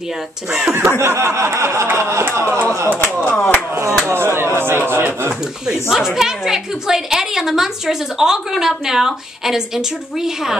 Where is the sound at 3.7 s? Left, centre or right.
Right.